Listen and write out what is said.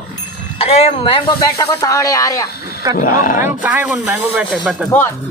अरे महंगो बैठा को थावड़े आ रहा। मैंगो कहाँ है, कौन मैंगो बैठे बता।